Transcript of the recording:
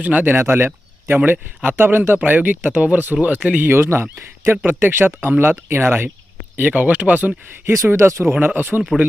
सूचना देण्यात आल्या. त्यामुळे आतापर्यंत प्रायोगिक तत्वावर सुरू असलेली ही योजना थेट प्रत्यक्षात अंमलात येणार आहे. 1 ऑगस्टपासून ही सुविधा सुरू होणार असून पुढील